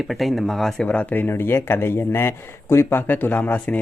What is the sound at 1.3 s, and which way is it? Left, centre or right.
Speech, left.